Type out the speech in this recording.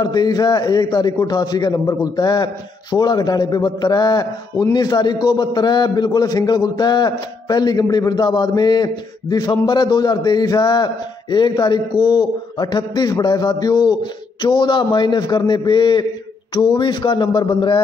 2023 है, 1 तारीख को 88 का नंबर खुलता है, 16 घटाने पे 72 है। 19 तारीख को 72 है, बिल्कुल सिंगल खुलता है। पहली कंपनी फरीदाबाद में। दिसंबर है 2023 है, 1 तारीख को 38 पड़ा है साथियों, 14 माइनस करने पे 24 का नंबर बन रहा है।